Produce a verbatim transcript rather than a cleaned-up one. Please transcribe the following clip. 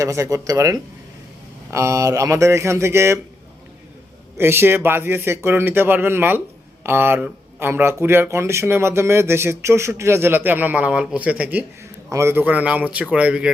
বাছাই করতে পারেন। আর আমাদের এখান থেকে এসে বাজিয়ে চেক করে নিতে পারবেন মাল। আর আমরা কুরিয়ার কন্ডিশনের মাধ্যমে দেশের চৌষট্টিটা জেলাতে আমরা মালামাল পৌঁছে থাকি। আমাদের দোকানের নাম হচ্ছে কোড়াই।